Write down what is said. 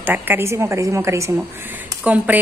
Está carísimo, carísimo, carísimo. Compré